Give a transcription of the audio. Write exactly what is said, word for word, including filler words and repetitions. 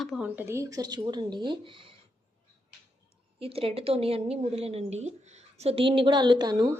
బాగుంటుంది, ఒకసారి చూడండి. ఈ థ్రెడ్తోని అన్నీ ముడులేనండి. సో దీన్ని కూడా అల్లుతాను.